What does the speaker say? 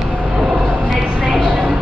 Next station.